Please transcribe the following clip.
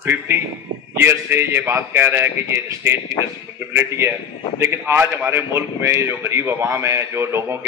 50 year से ये बात कह रहा है कि ये स्टेट की रिस्पॉन्सिबिलिटी है, लेकिन आज हमारे मुल्क में जो गरीब अवाम है, जो लोगों के।